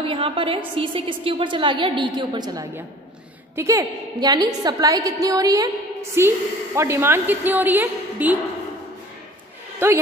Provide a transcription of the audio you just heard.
यहाँ पर है, सी से किसके ऊपर चला गया, डी के ऊपर चला गया, ठीक है। यानी सप्लाई कितनी हो रही है, सी, और डिमांड कितनी हो रही है, डी। तो।